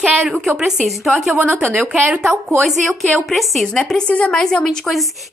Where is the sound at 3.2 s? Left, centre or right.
Centre.